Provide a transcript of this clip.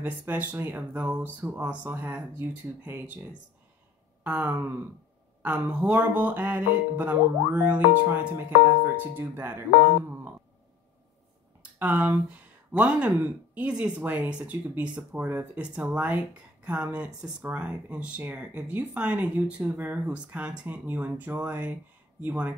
Especially of those who also have YouTube pages. I'm horrible at it, but I'm really trying to make an effort to do better. One moment. One of the easiest ways that you could be supportive is to like, comment, subscribe, and share. If you find a YouTuber whose content you enjoy, you want to